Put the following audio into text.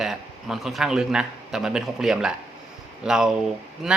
แต่มันค่อนข้างลึกนะ แต่มันเป็นหกเหลี่ยมแหละ เราน่า